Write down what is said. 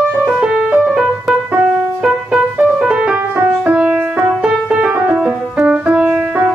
(no speech)